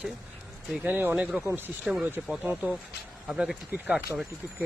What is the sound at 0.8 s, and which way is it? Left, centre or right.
Speech, right.